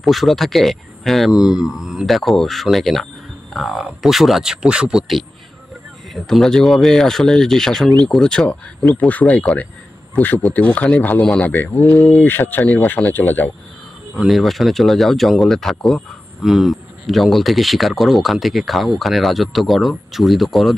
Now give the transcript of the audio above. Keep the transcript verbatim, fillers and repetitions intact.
পশুরা থাকে, হ্যাঁ, দেখো শোনে কিনা। পশুরাজ, পশুপতি, তোমরা যেভাবে আসলে যে শাসনগুলি করেছো এগুলো পশুরাই করে। পশুপতি ওখানে ভালো মানাবে। ওই স্বেচ্ছায় নির্বাসনে চলে যাও, নির্বাসনে চলে যাও, জঙ্গলে থাকো, জঙ্গল থেকে শিকার করো, ওখান থেকে খাও, ওখানে রাজত্ব করো, চুরি করো।